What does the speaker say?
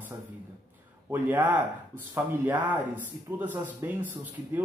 Nossa vida. Olhar os familiares e todas as bênçãos que Deus